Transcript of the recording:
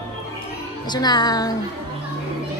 Es una.